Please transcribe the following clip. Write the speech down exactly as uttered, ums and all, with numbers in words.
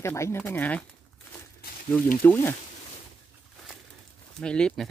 Cái bẫy nữa cả nhà ơi. Vô vườn chuối nè. Mấy clip này.